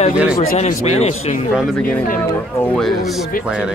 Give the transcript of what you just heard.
70% in Spanish. And from the beginning, we were always planning.